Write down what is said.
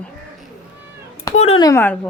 পড়নে মারবো।